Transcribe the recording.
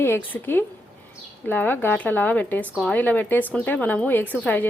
ఎగ్స్కి ఇలాగా ఘాట్లలాగా పెట్టేసుకోవాలి. ఇలా పెట్టేసుకుంటే మనము ఎగ్స్ ఫ్రై.